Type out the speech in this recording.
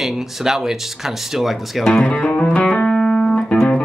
So that way it's just kind of still like the scale.